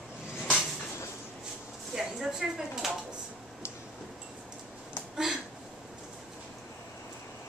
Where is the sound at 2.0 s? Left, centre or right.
Centre.